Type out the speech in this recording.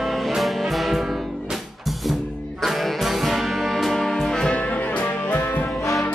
(no speech)